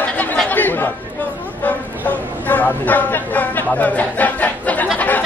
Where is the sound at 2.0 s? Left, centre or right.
Left.